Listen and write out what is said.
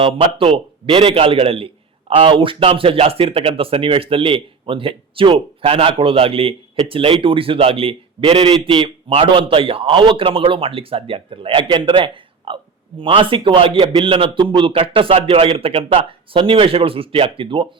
ಮತ್ತು ಬೇರೆ ಕಾಲಗಳಲ್ಲಿ ಆ ಉಷ್ಣಾಂಶ ಜಾಸ್ತಿ ಇರ್ತಕ್ಕಂಥ ಸನ್ನಿವೇಶದಲ್ಲಿ ಒಂದು ಹೆಚ್ಚು ಫ್ಯಾನ್ ಹಾಕೊಳ್ಳೋದಾಗ್ಲಿ, ಹೆಚ್ಚು ಲೈಟ್ ಉರಿಸೋದಾಗ್ಲಿ, ಬೇರೆ ರೀತಿ ಮಾಡುವಂಥ ಯಾವ ಕ್ರಮಗಳು ಮಾಡ್ಲಿಕ್ಕೆ ಸಾಧ್ಯ ಆಗ್ತಿರಲಿಲ್ಲ. ಯಾಕೆಂದ್ರೆ ಮಾಸಿಕವಾಗಿ ಆ ಬಿಲ್ಲನ್ನು ತುಂಬುವುದು ಕಷ್ಟ ಸಾಧ್ಯವಾಗಿರ್ತಕ್ಕಂಥ ಸನ್ನಿವೇಶಗಳು ಸೃಷ್ಟಿಯಾಗ್ತಿದ್ವು.